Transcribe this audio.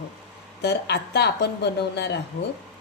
तर आत्ता आपण बनवणार आहोत.